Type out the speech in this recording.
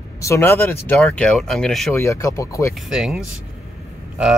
So now that it's dark out, I'm going to show you a couple quick things.